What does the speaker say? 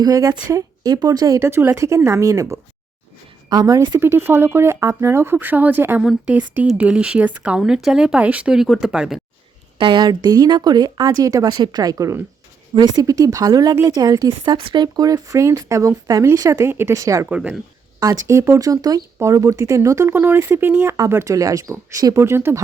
হয়ে গেছে। এ পর্যায়ে এটা চুলা থেকে নামিয়ে নেব। আমার রেসিপিটি ফলো করে আপনারাও খুব সহজে এমন টেস্টি ডেলিশিয়াস কাউনের চালের পায়েস তৈরি করতে পারবেন। তাই আর দেরি না করে আজই এটা বাসায় ট্রাই করুন। রেসিপিটি ভালো লাগলে চ্যানেলটি সাবস্ক্রাইব করে ফ্রেন্ডস এবং ফ্যামিলির সাথে এটা শেয়ার করবেন। আজ এ পর্যন্তই। পরবর্তীতে নতুন কোনো রেসিপি নিয়ে আবার চলে আসব। সে পর্যন্ত।